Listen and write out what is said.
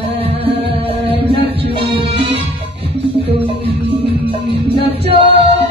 मैं नचूं तुम नचो।